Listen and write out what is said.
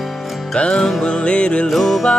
ပန်းပွင့်လေးတွေလိုပါ။